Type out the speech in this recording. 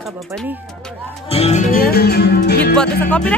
भए पनि गीत बज्दैछ, कपिराइट।